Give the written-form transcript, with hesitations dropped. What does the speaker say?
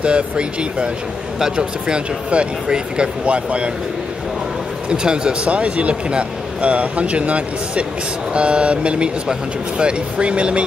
The 3G version. That drops to 333 if you go for Wi-Fi only. In terms of size, you're looking at 196 millimeters by 133 millimeters.